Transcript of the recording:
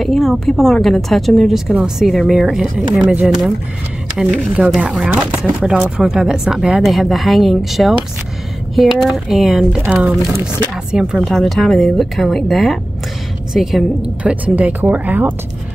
You know, people aren't going to touch them. They're just going to see their mirror image in them and go that route. So for $1.25, that's not bad. They have the hanging shelves here, and I see them from time to time, and they look kind of like that. So you can put some decor out.